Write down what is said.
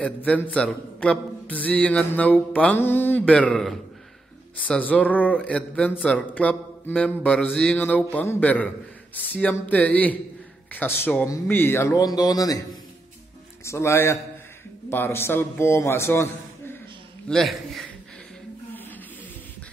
Adventure Club zinga naupang ber, Sazawr Adventure Club member zinga naupang ber Siamte i thla 10 mi a lawn dawn a ni. Sawlaia parcel bawmah sawn le.